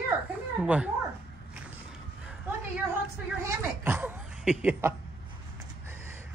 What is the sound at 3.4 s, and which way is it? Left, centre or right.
Speech, centre.